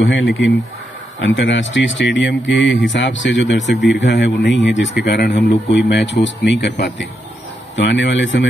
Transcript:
हैं, लेकिन अंतर्राष्ट्रीय स्टेडियम के हिसाब से जो दर्शक दीर्घा है वो नहीं है, जिसके कारण हम लोग कोई मैच होस्ट नहीं कर पाते। तो आने वाले समय।